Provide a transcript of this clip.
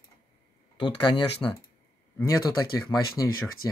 Тут, конечно, нету таких мощнейших тем.